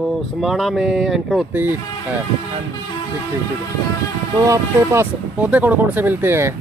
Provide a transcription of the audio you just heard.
तो समाना में एंटर होते ही है। ठीक ठीक ठीक। तो आपके पास पौधे कौन कौन से मिलते हैं?